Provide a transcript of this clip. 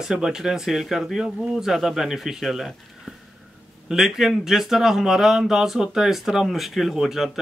बच रहे हैं सेल कर दिया, वो ज़्यादा बेनिफिशियल है। लेकिन जिस तरह हमारा अंदाज़ होता है इस तरह मुश्किल हो जाता।